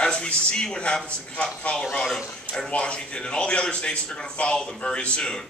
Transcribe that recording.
As we see what happens in Colorado and Washington and all the other states that are going to follow them very soon.